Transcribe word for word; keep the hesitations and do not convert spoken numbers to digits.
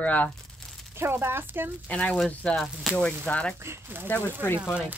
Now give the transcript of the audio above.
Uh, Carole Baskin. And I was uh, Joe Exotic. That was pretty funny.